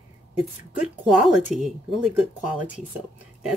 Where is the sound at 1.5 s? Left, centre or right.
Centre.